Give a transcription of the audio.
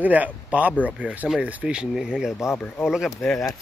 Look at that bobber up here. Somebody was fishing. Here got a bobber. Oh, look up there. That's